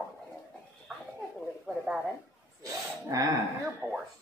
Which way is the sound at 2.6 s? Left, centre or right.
Right.